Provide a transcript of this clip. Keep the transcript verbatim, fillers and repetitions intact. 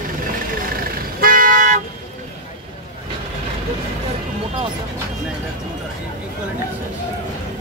একটু মোটা আছে। না, এটা মোটা, এই কোয়ালিটির।